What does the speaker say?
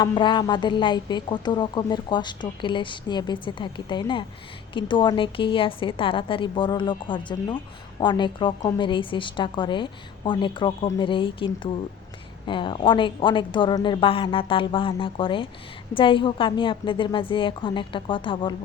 আমরা আমাদের লাইফে কত রকমের কষ্ট ক্লেশ নিয়ে বেঁচে থাকি, তাই না? কিন্তু অনেকেই আছে তাড়াতাড়ি বড়লোক হওয়ার জন্য অনেক রকমের এই চেষ্টা করে, অনেক রকমের এই কিন্তু অনেক অনেক ধরনের বাহানা তাল বাহানা করে। যাই হোক, আমি আপনাদের মাঝে এখন একটা কথা বলবো।